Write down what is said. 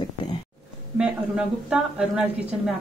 सकते हैं। मैं अरुणा गुप्ता, अरुणा किचन में।